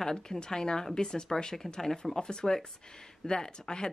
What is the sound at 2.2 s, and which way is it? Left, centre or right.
A woman's voice, left.